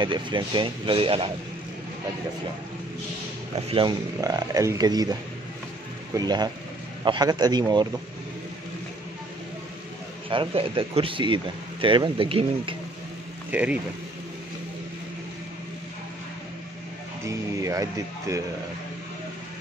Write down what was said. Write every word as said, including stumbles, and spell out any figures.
ادي أفلام تاني، لا دي العاب، ادي الأفلام، أفلام الجديدة كلها أو حاجات قديمة برضه. مش عارف ده ده كرسي إيه ده تقريبا، ده gaming تقريبا. دي عدة.